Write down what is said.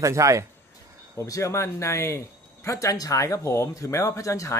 สัญชัย ผมเชื่อมั่นในพระจันทร์ฉายครับผม ถึงแม้ว่าพระจันทร์ฉาย